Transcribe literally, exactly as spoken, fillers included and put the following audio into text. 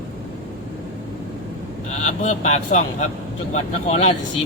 อ่าอำเภอปากซ่องครับ จังหวัดนครราชสี